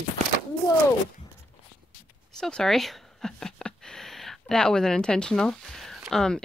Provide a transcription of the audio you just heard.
Whoa! So sorry. That wasn't intentional.